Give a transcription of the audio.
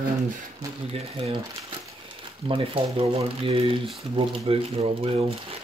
And what do we get here? Manifolder I won't use, the rubber boot I will.